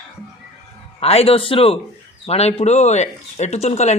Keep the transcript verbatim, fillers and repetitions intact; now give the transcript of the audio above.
Hi దోస్తులు, మనం ఇప్పుడు ఎట్టు తునకలు.